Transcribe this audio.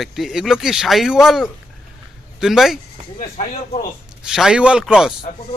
একটি, এগুলো কি শাহিওয়াল তুন ভাই? শাহিওয়াল cross.